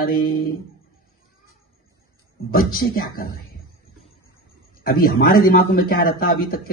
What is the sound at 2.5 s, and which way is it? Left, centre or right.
Speech, left.